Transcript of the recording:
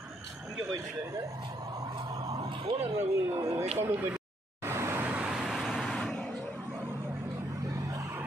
இங்கே போயிட்டு ஓனர் அக்கௌண்ட்டுக்கு போயிட்டு.